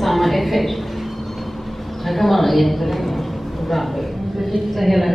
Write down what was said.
Samma effekt. Här kan man ha jättelänge. Ibland. Vi fixar hela.